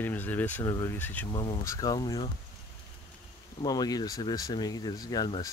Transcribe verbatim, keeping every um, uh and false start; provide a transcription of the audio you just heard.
Elimizde besleme bölgesi için mamamız kalmıyor. Mama gelirse beslemeye gideriz, gelmezse.